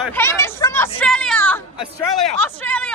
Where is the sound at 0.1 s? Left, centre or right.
Centre.